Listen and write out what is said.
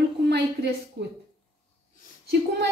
Cum ai crescut. Și cum ai